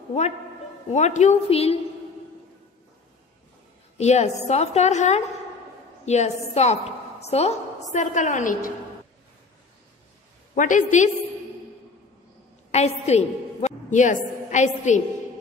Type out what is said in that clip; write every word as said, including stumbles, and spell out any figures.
What, what you feel? Yes, soft or hard? Yes, soft. So circle on it. What is this? Ice cream. Yes, ice cream.